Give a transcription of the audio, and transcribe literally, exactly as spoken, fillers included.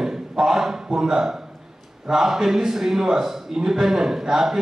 Pot Kunda. Rapelli Srinivas, independent, apple.